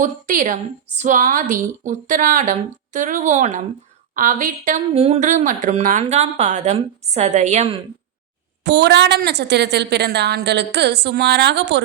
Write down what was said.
உத்திரம், சுவாதி, உத்திராடம், திருவோணம், அவிட்டம் 3 மற்றும் 4ஆம் பாதம், சதயம். பூராடம் நட்சத்திரத்தில் பிறந்த ஆண்களுக்கு சுமாராக.